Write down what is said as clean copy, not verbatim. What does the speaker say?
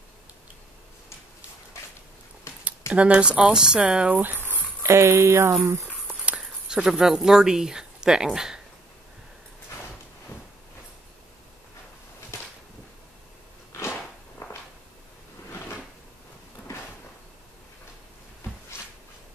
And then there's also a sort of a alerty thing.